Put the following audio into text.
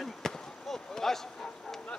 Nasz.